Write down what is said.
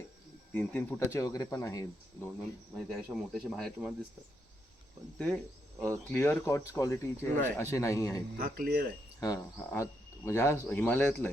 3-3 फुटाचे वगैरे पण आहेत, दोन दोन, म्हणजे त्यापेक्षा मोठेसे बाहेर तुम्हाला दिसतात, पण ते क्लिअर क्वार्ट्झ क्वालिटीचे नाही. असे नाही आहेत. हा क्लिअर आहे. हां, हा म्हणजे हा हिमालयातला आहे.